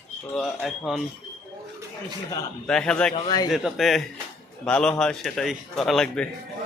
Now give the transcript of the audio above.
তো এখন দেখা যাক, যেটাতে ভালো হয় সেটাই করা লাগবে।